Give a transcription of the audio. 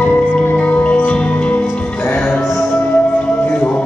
Dance the